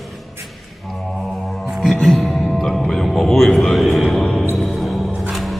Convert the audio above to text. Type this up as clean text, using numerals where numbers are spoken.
Так, пойдем повоем, да, и.